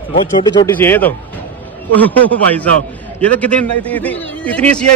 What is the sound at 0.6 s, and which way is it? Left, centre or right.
A man's voice, centre.